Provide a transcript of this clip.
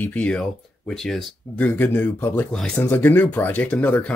GPL, which is the GNU Public License, a GNU project, another